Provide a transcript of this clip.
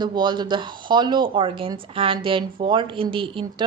The walls of the hollow organs, and they are involved in the